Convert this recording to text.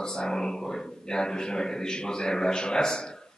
Számolunk, hogy jelentős növekedési hozzájárulása lesz.